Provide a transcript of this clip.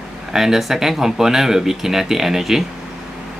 And the second component will be kinetic energy.